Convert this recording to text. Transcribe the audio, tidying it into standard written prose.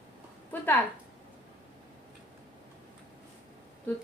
Putar.